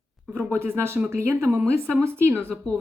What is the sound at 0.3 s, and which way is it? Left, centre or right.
Speech, right.